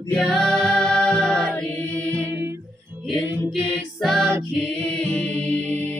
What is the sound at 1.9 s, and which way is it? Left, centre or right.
Music, centre.